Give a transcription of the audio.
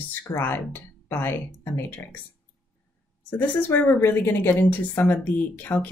Described by a matrix. So this is where we're really going to get into some of the